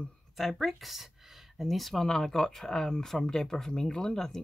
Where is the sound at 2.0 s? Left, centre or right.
Centre.